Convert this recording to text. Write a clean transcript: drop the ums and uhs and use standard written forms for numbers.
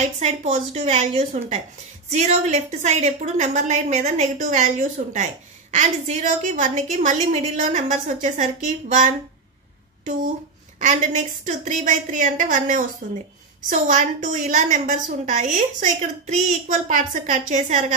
Right side positive values ఉంటాయి. జీరోకి left side ఎప్పుడు నెంబర్ లైన్ మీద నెగిటివ్ వాల్యూస్ ఉంటాయి. అండ్ 0కి 1కి మళ్ళీ మిడిల్లో నెంబర్స్ వచ్చేసరికి 1, 2 and next 3 by 3 అంటే 1 వస్తుంది. సో 1, 2 ఇలా నెంబర్స్ ఉంటాయి. సో ఇక్కడ 3 equal parts cut చేశారు.